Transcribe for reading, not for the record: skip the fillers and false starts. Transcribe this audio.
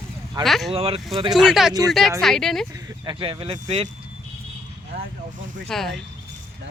আর ও আবার কোথা থেকে চুলটা এক সাইডে নে। একটা অ্যাপেলের সেট। হ্যাঁ।